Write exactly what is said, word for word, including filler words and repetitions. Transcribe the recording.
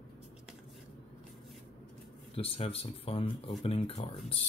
Just have some fun opening cards.